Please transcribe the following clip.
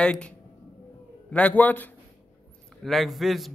Like what? Like this.